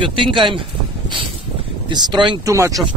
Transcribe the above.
You think I'm destroying too much of